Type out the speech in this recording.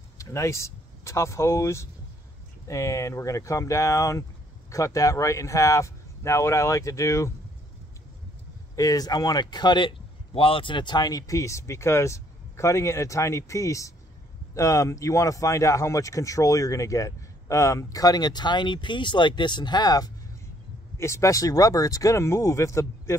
Nice tough hose, and we're going to come down, cut that right in half. Now what I like to do is I want to cut it while it's in a tiny piece, because cutting it in a tiny piece, you want to find out how much control you're going to get. Cutting a tiny piece like this in half, especially rubber, it's going to move. If